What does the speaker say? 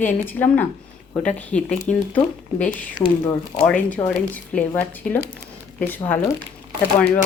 এনেছিলাম না, ওটা খেতে কিন্তু বেশ সুন্দর, orange orange flavour ছিল, বেশ ভালো। তারপর।